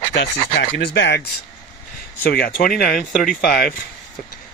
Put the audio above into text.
Dusty's packing his bags. So we got 29, 35.